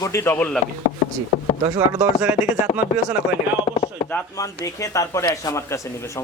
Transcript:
Body double লাভি। জি, দর্শক আরো 10 জায়গায় দেখে জাতমান বিবেচনা করে নেবে। হ্যাঁ, অবশ্যই জাতমান দেখে তারপরে এসে আমার কাছে নেবে।